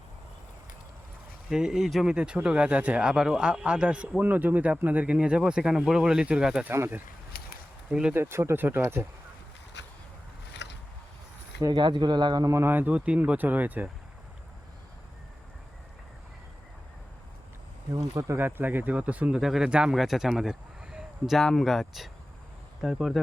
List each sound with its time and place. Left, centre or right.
1.5 s speech: centre
6.7 s speech: right
7.9 s speech: centre
8.1 s speech: right
11.7 s speech: right
12.5 s speech: right
18.1 s speech: right
18.3 s speech: right
19.4 s speech: centre
20.3 s a sound: centre
21.3 s speech: centre